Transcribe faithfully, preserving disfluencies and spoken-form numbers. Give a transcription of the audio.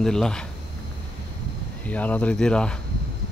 ಇಲ್ಲ. ಯಾರಾದರೂ ಇದ್ದೀರಾ?